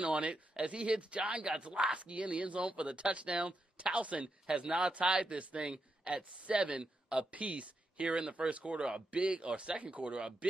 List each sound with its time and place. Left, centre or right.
0.0 s speech: right
6.8 s a man's voice: right
7.2 s speech: right
9.8 s speech: right